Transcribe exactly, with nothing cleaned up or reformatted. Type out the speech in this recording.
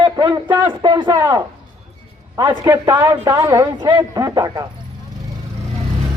পঞ্চাশ পয়সা, আজকে তার দাম হয়েছে দু টাকা।